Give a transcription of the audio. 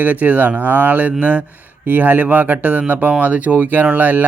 ചെയ്തതാണ്. ആ ആളിന്ന് ഈ ഹലുവ കട്ട് നിന്നപ്പം അത് ചോദിക്കാനുള്ള എല്ലാ.